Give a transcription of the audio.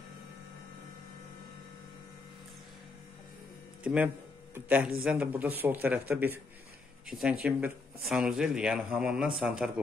Demək, bu dəhlizdən də burada sol tərəfdə bir keçən kimi bir sanuzeldir, yəni hamamdan sanitar.